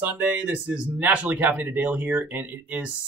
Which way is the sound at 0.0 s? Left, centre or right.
Right.